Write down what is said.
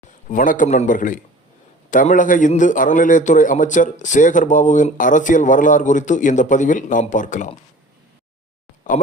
வணக்கம் நண்பர்களே. தமிழக இந்து அறநிலையத்துறை அமைச்சர் சேகர் பாபுவின் அரசியல் வரலாறு குறித்து இந்த பதிவில் நாம் பார்க்கலாம்.